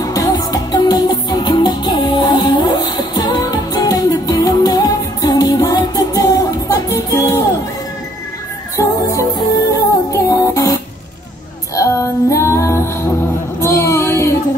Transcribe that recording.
아주 따끔한 듯 상큼하게 또 멋지란 듯 위험해. Tell me what to do, what to do. 조심스럽게 떠나.